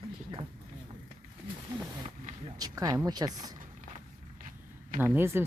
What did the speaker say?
Чекаємо, зараз нанизимо.